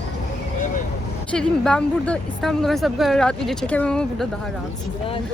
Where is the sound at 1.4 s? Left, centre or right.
Centre.